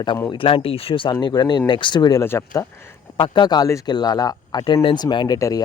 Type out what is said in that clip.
ఇట్లాంటి ఇష్యూస్ అన్నీ కూడా నేను నెక్స్ట్ వీడియోలో చెప్తా. పక్కా కాలేజ్కి వెళ్ళాలా, అటెండెన్స్ మ్యాండేటరీ?